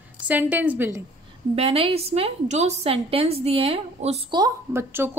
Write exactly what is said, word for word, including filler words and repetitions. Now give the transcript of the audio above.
Sentence building, मैंने इसमें जो सेंटेंस दिए हैं उसको बच्चों को।